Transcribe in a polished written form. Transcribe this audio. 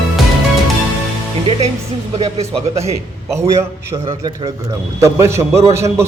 India times न्यूजमध्ये आपले स्वागत आहे. पाहूया शहरातल्या ठळक घडामोडी. तब्बल 100 वर्षांपासून.